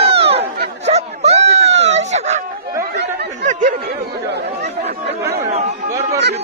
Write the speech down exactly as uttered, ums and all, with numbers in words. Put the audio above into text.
शाबाश।